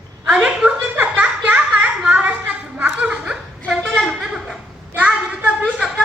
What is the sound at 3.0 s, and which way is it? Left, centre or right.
Chuckle, centre.